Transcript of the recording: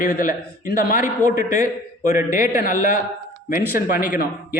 வடிவத்தில் இந்த மாதிரி போட்டுட்டு ஒரு டேட்டை நல்லா மென்ஷன் பண்ணிக்கணும்.